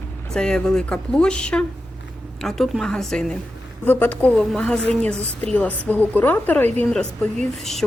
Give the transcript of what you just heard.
Це велика площа, а тут магазини. Випадково в магазині зустріла свого куратора, і він розповів, що